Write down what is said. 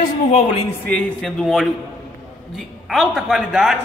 Mesmo o Valvoline sendo um óleo de alta qualidade,